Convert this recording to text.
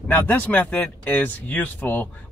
Now this method is useful.